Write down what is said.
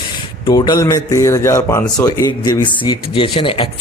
Total મેં 13,501 જેવી seat જે છે ને.